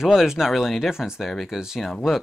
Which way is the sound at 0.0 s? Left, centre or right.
Centre.